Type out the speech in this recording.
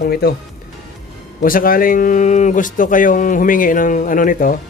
Ito. Kung sakaling gusto kayong humingi ng ano nito,